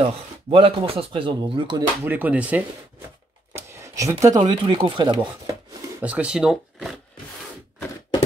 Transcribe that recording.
Alors, voilà comment ça se présente. Bon, vous les connaissez. Je vais peut-être enlever tous les coffrets d'abord. Parce que sinon...